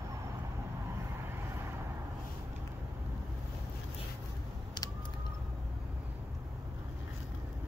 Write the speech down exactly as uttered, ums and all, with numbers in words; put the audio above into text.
(no speech)